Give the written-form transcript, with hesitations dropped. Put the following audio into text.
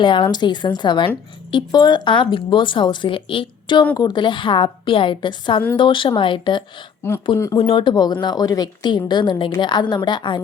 Malayalam season 7. ഇപ്പോൾ ആ big boss ഹൗസിൽ ഏറ്റവും കൂടുതൽ ഹാപ്പി ആയിട്ട് സന്തോഷമായിട്ട് മുന്നോട്ട് പോകുന്ന ഒരു വ്യക്തി ഉണ്ട് എന്നുണ്ടെങ്കിൽ അത് നമ്മുടെ.